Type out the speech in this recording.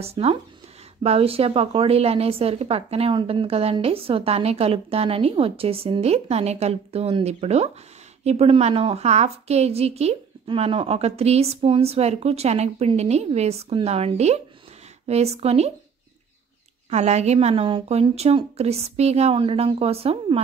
చేస్తున్నాం. భవిష్య పకోడీలు అనేసరికి పక్కనే ఉంటుంది కదండి, సో తనే కలుపుతానని వచ్చేసింది, తనే కలుపుతూ ఉంది. ఇప్పుడు మనం హాఫ్ కేజీకి మనం ఒక 3 స్పూన్స్ వరకు శనగపిండిని వేసుకుందామండి. వేసుకొని అలాగే మనం కొంచెం క్రిస్పీగా ఉండడం కోసం.